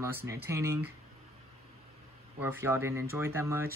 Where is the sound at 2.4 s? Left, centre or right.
Centre.